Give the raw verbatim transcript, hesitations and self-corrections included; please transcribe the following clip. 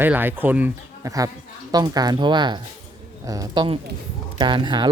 หลายๆคนนะครับต้องการเพราะว่า เอ่อต้องการหา